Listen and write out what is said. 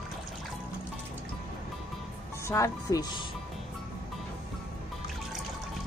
Shark fish.